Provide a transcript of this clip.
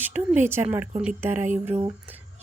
ಇಷ್ಟೊಂದು ಬೇಜಾರು ಮಾಡ್ಕೊಂಡಿದ್ದಾರಾ ಇವರು?